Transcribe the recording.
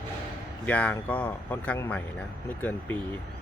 ยางก็ค่อนข้างใหม่นะ ไม่เกินปี